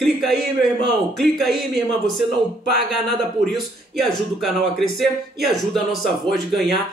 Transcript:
Clica aí, meu irmão, clica aí, minha irmã, você não paga nada por isso e ajuda o canal a crescer e ajuda a nossa voz a ganhar.